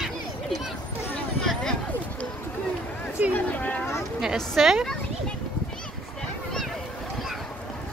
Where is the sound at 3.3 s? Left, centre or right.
Left.